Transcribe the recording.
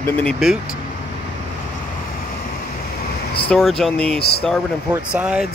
Bimini boot. Storage on the starboard and port sides.